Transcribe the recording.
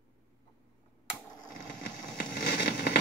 (no speech)